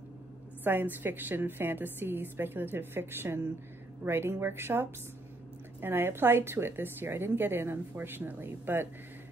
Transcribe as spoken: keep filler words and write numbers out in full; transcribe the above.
science fiction, fantasy, speculative fiction writing workshops. And I applied to it this year. I didn't get in, unfortunately, but